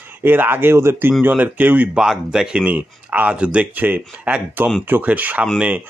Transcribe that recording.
এর আগে ওদের তিনজনের কেউই বাঘ দেখেনি, আজ দেখছে একদম চোখের সামনে।